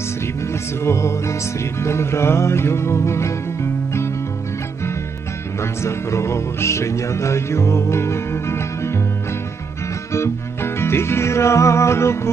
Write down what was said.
Срібні дзвони срібном грають, нам запрошення дають. Тихий ранок.